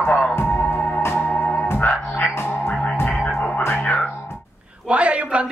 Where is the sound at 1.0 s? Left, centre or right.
Left.